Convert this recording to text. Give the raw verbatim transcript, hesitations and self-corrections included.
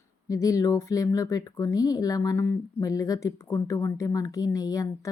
ఇది లో ఫ్లేమ్లో పెట్టుకుని ఇలా మనం మెల్లిగా తిప్పుకుంటూ ఉంటే మనకి నెయ్యి అంతా.